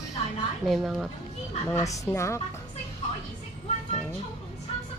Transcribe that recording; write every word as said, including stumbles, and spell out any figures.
May mga mga snack. Ayan.